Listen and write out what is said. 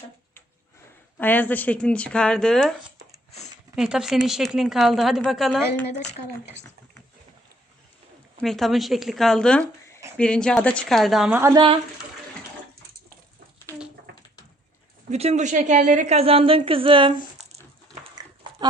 Ayaz da şeklini çıkardı. Mehtap, senin şeklin kaldı. Hadi bakalım. Eline de çıkarabilirsin. Mehtap'ın şekli kaldı. Birinci Ada çıkardı ama. Ada. Bütün bu şekerleri kazandın kızım.